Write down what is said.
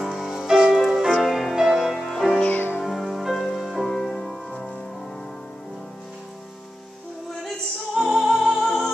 When it's all.